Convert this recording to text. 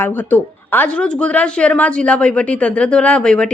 હતો. આજરોજ ગોધરા શહેરમાં જિલ્લા વહીવટી તંત્ર દ્વારા વહીવટી